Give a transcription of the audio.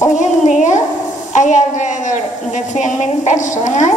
Hoy en día hay alrededor de 100.000 personas.